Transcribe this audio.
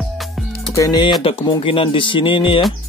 Oke, ini ada kemungkinan di sini nih ya.